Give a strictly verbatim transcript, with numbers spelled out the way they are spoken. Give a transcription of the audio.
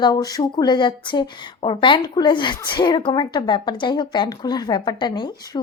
ওর শু খুলে যাচ্ছে, ওর প্যান্ট খুলে যাচ্ছে, এরকম একটা ব্যাপার। যাই হোক, প্যান্ট খোলার ব্যাপারটা নেই, শু।